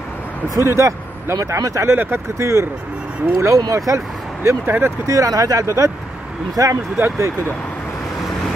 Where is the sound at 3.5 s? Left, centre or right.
Right.